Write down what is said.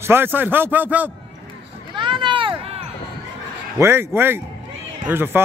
Slide, slide, help, help, help. Wait, wait. There's a foul.